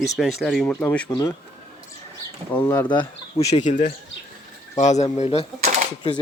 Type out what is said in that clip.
İspençler yumurtlamış bunu. Onlar da bu şekilde bazen böyle sürpriz.